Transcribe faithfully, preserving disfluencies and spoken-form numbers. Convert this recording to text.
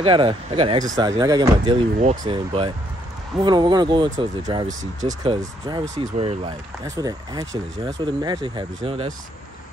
I gotta, I gotta exercise. You know, I gotta get my daily walks in. But moving on, we're gonna go into the driver's seat just 'cause driver's seat is where, like, that's where the action is. You know, that's where the magic happens. You know, that's.